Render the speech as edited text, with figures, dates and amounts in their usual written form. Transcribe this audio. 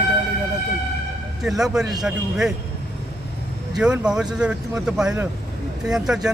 गटातून जिल्हा परिषदेसाठी उभे. जीवन भावाचं जर व्यक्तिमत्व पाहिलं तर यांचा जन्म.